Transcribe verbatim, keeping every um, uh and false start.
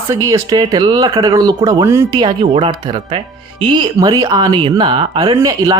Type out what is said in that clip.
ಖಾಸಗಿ ಎಸ್ಟೇಟ್ ಎಲ್ಲ ಕಡೆಗಳಲ್ಲೂ ಕೂಡ ಒಂಟಿಯಾಗಿ ಓಡಾಡ್ತಾ ಇರುತ್ತೆ. ಈ ಮರಿ ಆನೆಯನ್ನ ಅರಣ್ಯ ಇಲಾಖೆ.